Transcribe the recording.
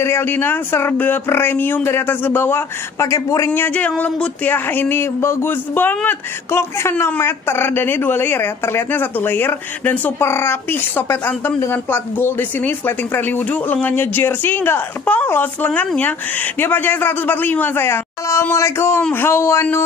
Dari Aldina serba premium dari atas ke bawah, pakai puringnya aja yang lembut ya. Ini bagus banget. Clocknya 6 meter dan ini dua layer ya. Terlihatnya satu layer dan super rapih, sopet antem dengan plat gold di sini, sleting friendly wudu, lengannya jersey nggak polos lengannya. Dia pakai 145 sayang. Assalamualaikum, Hawanu.